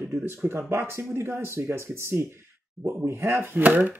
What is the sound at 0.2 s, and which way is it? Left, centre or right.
Speech, right.